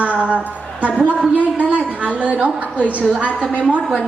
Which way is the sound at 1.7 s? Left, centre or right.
Right.